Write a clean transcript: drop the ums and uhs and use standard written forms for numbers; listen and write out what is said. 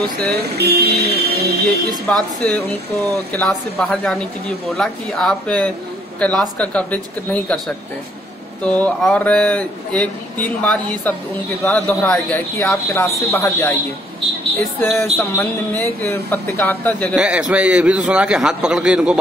से उनकी ये इस बात से उनको क्लास से बाहर जाने के लिए बोला कि आप क्लास का कवरेज नहीं कर सकते। तो और एक 3 बार ये सब उनके द्वारा दोहराए गए कि आप क्लास से बाहर जाइए। इस संबंध में पत्रकारिता जगत इसमें ये भी तो सुना कि हाथ पकड़ के इनको।